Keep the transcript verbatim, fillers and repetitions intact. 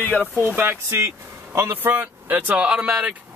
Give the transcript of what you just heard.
You got a full back seat on the front. It's uh, automatic.